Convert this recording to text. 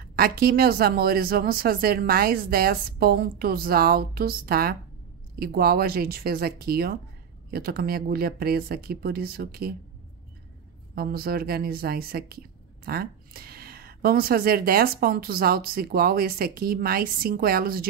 Aqui, meus amores, vamos fazer mais 10 pontos altos, tá? Igual a gente fez aqui, ó. Eu tô com a minha agulha presa aqui, por isso que vamos organizar isso aqui, tá? Vamos fazer 10 pontos altos igual esse aqui, mais 5 elos de